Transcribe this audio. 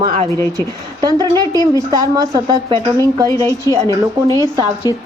આવી રહી છે. તંત્રની ટીમ વિસ્તારમાં સતત પેટ્રોલિંગ કરી રહી છે અને લોકોને સાવચેત.